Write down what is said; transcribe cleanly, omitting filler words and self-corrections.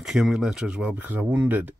Accumulator as well, because I wondered